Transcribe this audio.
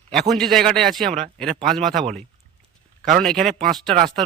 এখন যে জায়গাটায় আছি আমরা, এটা পাঁচ মাথা বলে, কারণ এখানে পাঁচটা রাস্তা।